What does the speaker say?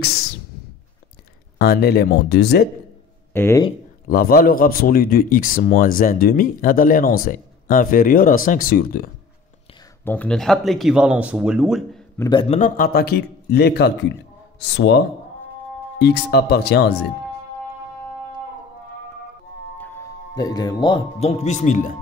X un élément de Z et la valeur absolue de x moins 1 demi، هذا l'énoncé، inférieur à 5 sur 2. Donc نحط l'équivalence هو الأول، من بعد منا attaquer les calculs. Soit x appartient à Z. لا اله الا الله. Donc بسم الله.